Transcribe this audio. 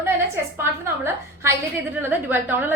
തന്നെ ചെസ്റ്റ് പാർട്ടിൽ നമ്മൾ ഹൈലൈറ്റ് ചെയ്തിട്ടുള്ളത് ഡുവൽ ടോണുള്ള.